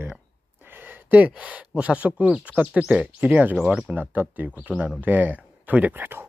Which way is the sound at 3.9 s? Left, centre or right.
Right.